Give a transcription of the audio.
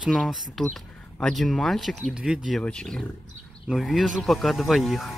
У нас тут один мальчик и две девочки. Но вижу пока двоих.